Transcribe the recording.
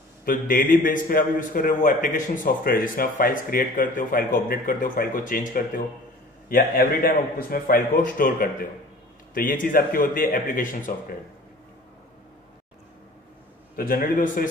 तो daily base पे आप यूज कर रहे हो वो एप्लीकेशन सॉफ्टवेयर, जिसमें आप फाइल्स क्रिएट करते हो, फाइल को अपडेट करते हो, फाइल को चेंज करते हो, या एवरी टाइम आप उसमें फाइल को स्टोर करते हो। तो ये चीज आपकी होती है एप्लीकेशन सॉफ्टवेयर। तो जनरली दोस्तों।